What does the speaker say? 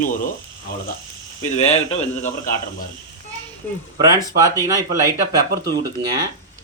வரும், அவ்வளோதான். இப்போ இது வேகட்டும், வெந்ததுக்கப்புறம் காட்டுறேன் பாருங்க. ஃப்ரெண்ட்ஸ் பார்த்தீங்கன்னா இப்போ லைட்டாக பெப்பர் தூவி விட்டுக்குங்க.